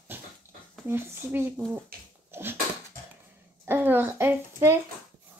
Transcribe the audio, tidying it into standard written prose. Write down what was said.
Merci Bibou. Alors, elle fait.